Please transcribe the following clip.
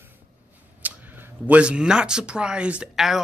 Was not surprised at